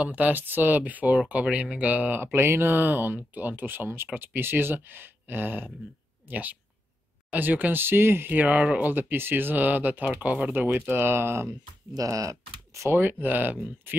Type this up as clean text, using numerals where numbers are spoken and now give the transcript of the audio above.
Some tests before covering a plane onto some scratch pieces. Yes. As you can see, here are all the pieces that are covered with the foil, the